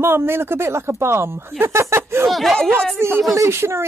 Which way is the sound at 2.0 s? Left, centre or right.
Right.